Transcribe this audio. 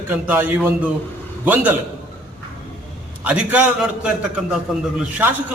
ಈ ಒಂದು ಗೊಂದಲ ಅಧಿಕಾರ ನಡೆಸ್ತಾ ಇರ್ತಕ್ಕಂಥ ಸಂದರ್ಭದಲ್ಲಿ ಶಾಸಕರು.